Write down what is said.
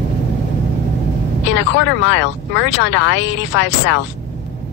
In a quarter mile, merge onto I-85 South.